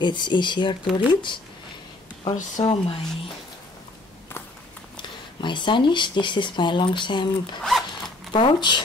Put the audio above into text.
It's easier to reach. Also my sunnies. This is my Longchamp pouch.